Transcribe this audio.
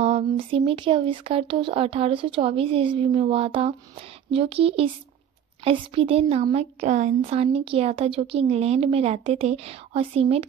Cement के आविष्कार तो 1824 ईस्वी में हुआ था, जो कि इस एस्पीडेन नामक इंसान ने किया था, जो कि इंग्लैंड में रहते थे। और सीमेंट।